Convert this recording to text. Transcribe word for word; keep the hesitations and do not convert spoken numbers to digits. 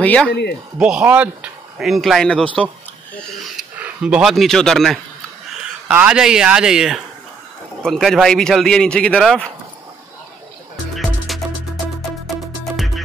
भैया बहुत इंक्लाइन है दोस्तों, बहुत नीचे उतरना है। आ जाइए आ जाइए। पंकज भाई भी चल दिए नीचे की तरफ।